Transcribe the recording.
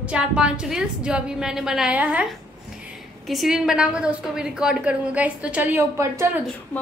4-5 reels जो अभी मैंने बनाया है, किसी दिन बनाऊंगा तो उसको भी रिकॉर्ड करूंगा गाइस। तो चलिए ऊपर चलो।